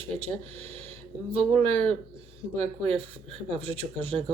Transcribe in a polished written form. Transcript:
Świecie. W ogóle brakuje chyba w życiu każdego.